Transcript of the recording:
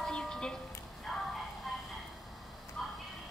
行きです。